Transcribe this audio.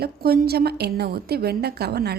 கொஞ்சமாக எண்ணெய் ஊற்றி வெண்டைக்காவை நல்லா